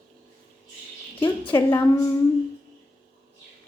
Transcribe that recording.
Cute Chellam.